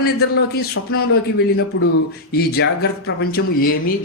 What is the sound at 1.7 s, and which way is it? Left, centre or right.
Speech, left.